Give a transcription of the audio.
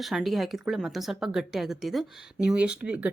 ಸಂಡಿಗೆ ಹಾಕಿದ ಕೂಡಲೇ ಮತ್ತೊಂದು ಸ್ವಲ್ಪ ಗಟ್ಟಿ ಆಗುತ್ತೆ ಇದು. ನೀವು ಎಷ್ಟು ಗಟ್ಟಿ.